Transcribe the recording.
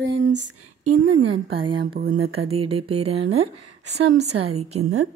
Friends, ഇന്ന് ഞാൻ പറയാൻ പോകുന്ന കഥയുടെ പേരാണ് സംസാരിക്കുന്ന.